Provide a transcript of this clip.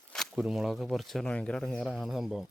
കുരുമുളകൊക്കെ പറിച്ച് ഭയങ്കര ഇടങ്ങേറാണ് സംഭവം.